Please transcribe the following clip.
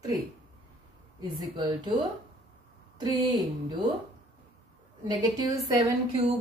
3 is equal to 3 into negative 7 cube.